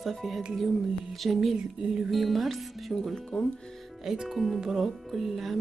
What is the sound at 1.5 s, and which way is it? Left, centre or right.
Speech, centre.